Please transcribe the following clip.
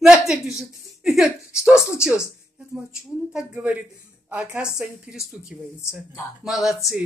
Надя бежит. И говорит: «Что случилось?» Я думаю, что она так говорит? А оказывается, они перестукиваются. Да. Молодцы.